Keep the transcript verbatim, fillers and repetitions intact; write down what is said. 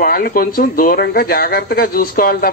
వాళ్ళని కొంచెం దూరంగా జాగ్రత్తగా చూసుకోవాలి.